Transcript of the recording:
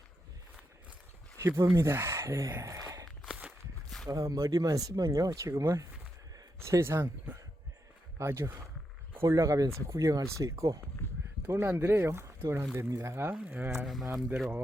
기쁩니다. 예. 머리만 쓰면요, 지금은 세상 아주 골라가면서 구경할 수 있고 돈 안 들어요. 돈 안 됩니다. 예, 마음대로.